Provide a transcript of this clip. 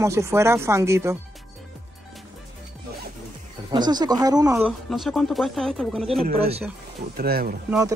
Como si fuera fanguito. No sé si coger uno o dos. No sé cuánto cuesta este porque no tiene precio. 3 euros. No,